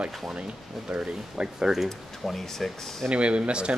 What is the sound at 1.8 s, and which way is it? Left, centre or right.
A man's voice, centre.